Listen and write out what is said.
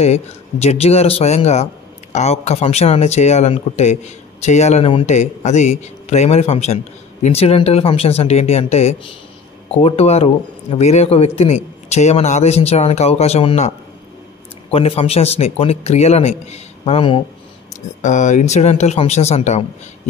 Judge గారు స్వయంగా ఆ ఒక్క ఫంక్షన్ అనేది చేయాలని ఉంటే అది primary function. Incidental functions అంటే ఏంటి అంటే కోర్టు వారు వేరే ఒక వ్యక్తిని చేయమని ఆదేశించడానికి అవకాశం ఉన్న కొన్ని ఫంక్షన్స్ని, కొన్ని క్రియలని మనము ఇన్సిడెంటల్ ఫంక్షన్స్ అంటాం.